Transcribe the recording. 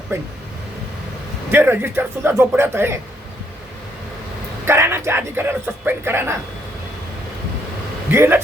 Suspend. ते register सुद्धा झोपड्यात आहे. करा ना, त्या अधिकाऱ्याला सस्पेंड करा ना. गेलंच.